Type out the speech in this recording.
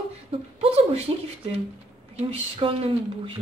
No po co głośniki w tym? W jakimś szkolnym busie.